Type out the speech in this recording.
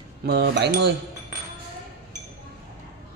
M70.